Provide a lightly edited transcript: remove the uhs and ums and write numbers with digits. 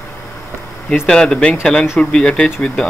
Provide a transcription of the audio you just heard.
इस तरह the bank challan should be attach with the